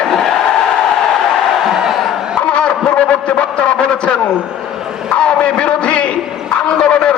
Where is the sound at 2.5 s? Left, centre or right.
Left.